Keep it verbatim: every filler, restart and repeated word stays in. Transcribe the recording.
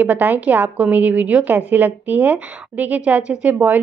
बताएं कि आपको मेरी वीडियो कैसी लगती है। देखिए चाय अच्छे से बॉयल।